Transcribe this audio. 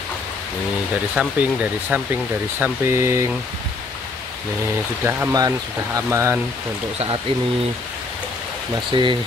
Ini dari samping, dari samping, dari samping. Ini sudah aman, sudah aman untuk saat ini. Masih.